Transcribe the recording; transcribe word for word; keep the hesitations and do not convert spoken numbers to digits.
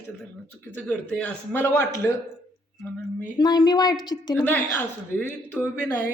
तर चुकीचं घडतंय असं मला वाटलं म्हणून मी. नाही, मी वाईट चित्ते. नाही, असू दे, तो बी नाही.